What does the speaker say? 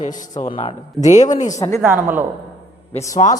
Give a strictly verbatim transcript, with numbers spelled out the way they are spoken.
చేస్తూ ఉన్నాడు. దేవుని సన్నిధానములో విశ్వాస.